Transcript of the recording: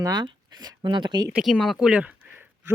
Вона такий мала колір.